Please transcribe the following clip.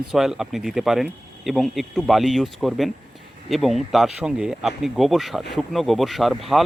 Soil আপনি দিতে পারেন এবং একটু বালি ইউজ করবেন এবং তার সঙ্গে আপনি গোবর সার, শুকনো গোবর সার ভালো।